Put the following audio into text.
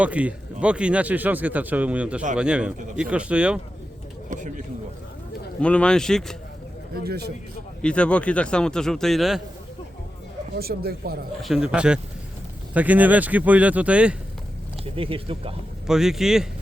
Boki inaczej śląskie tarczowe mówią też chyba, nie wiem. I kosztują? 80 zł. Mulmansik. 50. I te boki tak samo te żółte ile? 8 dych para. 8 dych. Takie nyweczki po ile tutaj? 3 dychy sztuka. Powieki?